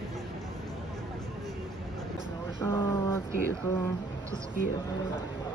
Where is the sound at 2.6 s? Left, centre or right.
Centre.